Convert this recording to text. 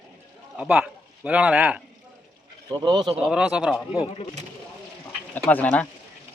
అబ్బా భలే ఉన్నదా? Super super. Super super. అబ్బో ఎట్లా నాయనా?